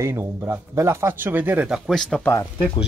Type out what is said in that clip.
In ombra. Ve la faccio vedere da questa parte così.